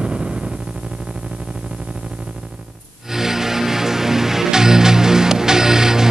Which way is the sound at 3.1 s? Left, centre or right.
Centre.